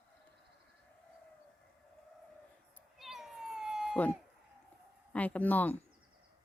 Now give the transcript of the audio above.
คน อ้ายกับน้อง